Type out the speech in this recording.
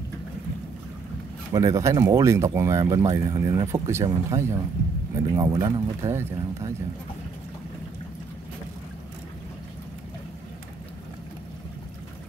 Bên này tao thấy nó mổ liên tục mà bên mày hình như nó phút cái sao mà không thấy sao. Mày đừng ngồi bên đó nó không có thế sao không thấy sao.